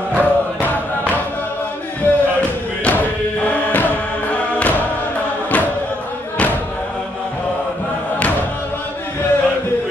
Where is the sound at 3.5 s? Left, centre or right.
Left.